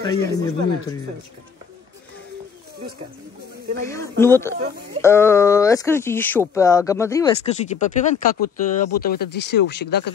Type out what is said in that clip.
Состояние внутреннее. Ну вот, скажите еще по Гамадрива, скажите по Пивен, как вот работал этот дрессировщик, да,